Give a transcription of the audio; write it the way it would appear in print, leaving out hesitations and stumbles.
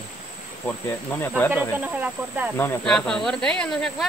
Porque no me acuerdo. Que no se va a acordar. No me acuerdo. A favor de ella no se acuerda.